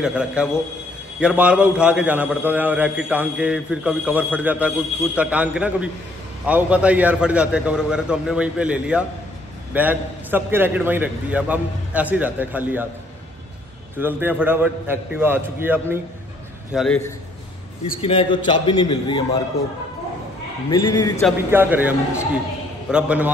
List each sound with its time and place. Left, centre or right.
0.0 s a man's voice: centre
13.9 s a man's voice: centre
18.0 s a man's voice: centre
20.7 s a man's voice: centre
21.2 s a man's voice: centre